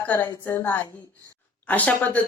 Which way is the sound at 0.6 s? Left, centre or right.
Left.